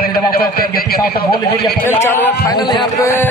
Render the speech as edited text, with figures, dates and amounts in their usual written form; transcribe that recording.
खेल चालू है फाइनल यहाँ पे।